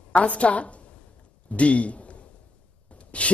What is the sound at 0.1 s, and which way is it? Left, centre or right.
A woman's voice, left.